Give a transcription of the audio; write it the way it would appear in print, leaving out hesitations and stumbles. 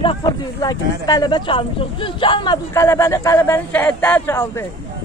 Rapor deyirlər ki, biz qələbə çalmışıq. Siz çalmadınız qələbəni, qələbəni şəhidlər çaldı.